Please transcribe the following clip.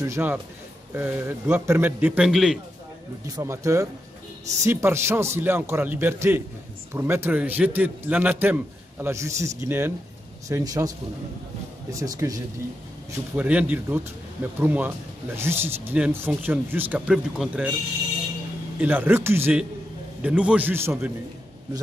Ce genre doit permettre d'épingler le diffamateur. Si par chance il est encore en liberté pour jeter l'anathème à la justice guinéenne, c'est une chance pour lui. Et c'est ce que j'ai dit. Je ne pourrais rien dire d'autre, mais pour moi, la justice guinéenne fonctionne jusqu'à preuve du contraire. Il a récusé, de nouveaux juges sont venus.